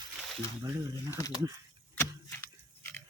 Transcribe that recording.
หน่อเบ้อเร่อเลยนะครับผม